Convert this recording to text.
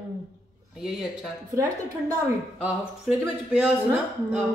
यही अच्छा है। फ्रेश तो ठंडा भी। आहो, फ्रिज विच पिया सी ना।